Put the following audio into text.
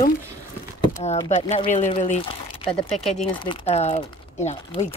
But not really, really. But the packaging is, you know, we.